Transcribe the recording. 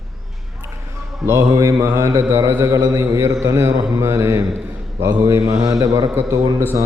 അല്ലാഹുവേ, മഹാന്റെ ദറജകൾ നീ ഉയർത്തണേ റഹ്മാനെ. അല്ലാഹുവേ, മഹാന്റെ ബറക്കത്ത് കൊണ്ട്.